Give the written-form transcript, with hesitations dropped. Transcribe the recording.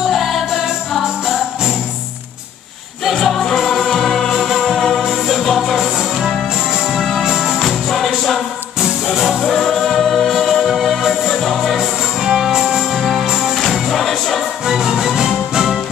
Whoever Papa picks. The daughters, tradition. The daughters, tradition.